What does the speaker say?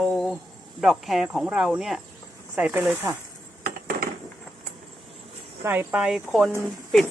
ดอกแคของเราเนี่ยใส่ไปเลยค่ะ ใส่ไปคนปิด